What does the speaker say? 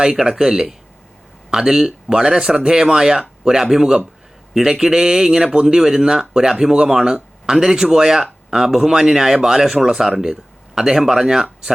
ആയി കിടക്കുകയല്ലേ. അതിൽ വളരെ ശ്രദ്ധേയമായ ഒരഭിമുഖം, ഇടയ്ക്കിടെ ഇങ്ങനെ പൊന്തി വരുന്ന ഒരഭിമുഖമാണ് അന്തരിച്ചു പോയ ബഹുമാന്യനായ ബാലകൃഷ്ണപിള്ള സാറിന്റേത്. അദ്ദേഹം പറഞ്ഞ.